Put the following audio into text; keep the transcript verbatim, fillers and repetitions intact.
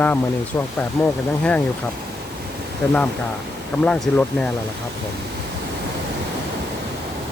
น้ำมื้อนี้ช่วงแปดโมงก็ยังแห้งอยู่ครับ แต่น้ำก็กำลังสิลดแน่แล้วล่ะครับผม